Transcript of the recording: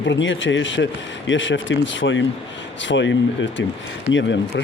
Brniecie jeszcze w tym swoim tym. Nie wiem.